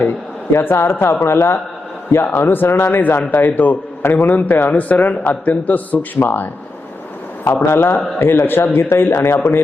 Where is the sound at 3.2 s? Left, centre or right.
Left.